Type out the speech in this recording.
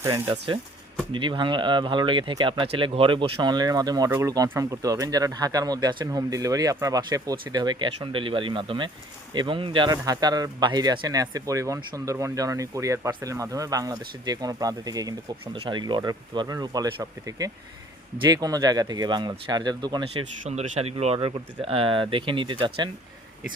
Different আছে। যদি ভালো লেগে থাকে, আপনার চাইলে ঘরে বসে অনলাইনের মাধ্যমে অর্ডারগুলো কনফার্ম করতে পারবেন। যারা ঢাকার মধ্যে আছেন, হোম ডেলিভারি আপনার বাসায় পৌঁছে দেওয়া হবে ক্যাশ অন ডেলিভারির মাধ্যমে। এবং যারা ঢাকার বাইরে আছেন, এসএ পরিবহন, সুন্দরবন, জননী কুরিয়ার পার্সেলের মাধ্যমে বাংলাদেশের যে কোনো প্রান্ত থেকে কিন্তু খুব সুন্দর শাড়িগুলো অর্ডার করতে পারবেন রূপালের শপটি থেকে, যে কোনো জায়গা থেকে বাংলাদেশে। আর যারা দোকানে এসে সুন্দর শাড়িগুলো অর্ডার করতে দেখে নিতে চাচ্ছেন।